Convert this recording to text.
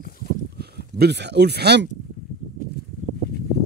والفحم.